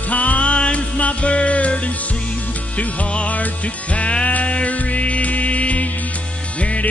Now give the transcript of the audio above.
Times my burden seemed too hard to carry. Many.